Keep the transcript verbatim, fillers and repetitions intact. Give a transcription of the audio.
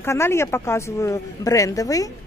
Канале я показываю брендовые.